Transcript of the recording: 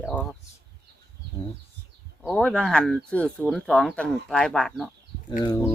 อ๋อ โอ้ยบางหันซื้อ02ตั้งหลายบาทเนาะ เออ